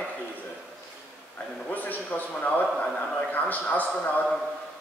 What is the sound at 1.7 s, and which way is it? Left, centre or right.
A man's voice, left.